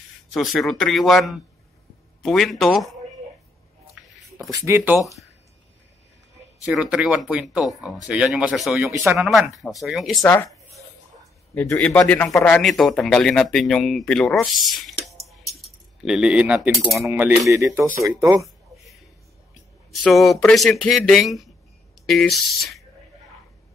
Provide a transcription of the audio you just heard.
So 031.2. Tapos dito, 031.2. Oh, so yan yung master. So yung isa na naman. Oh, so yung isa, medyo iba din ang paraan nito. Tanggalin natin yung piluros. Liliin natin kung anong malili dito. So ito. So present heading is